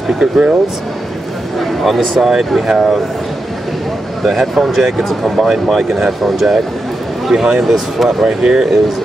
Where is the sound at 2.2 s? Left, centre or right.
Centre.